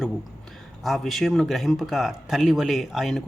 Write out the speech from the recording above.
ఆ విషయమును గ్రహింపక తల్లి వలె ఆయనకు.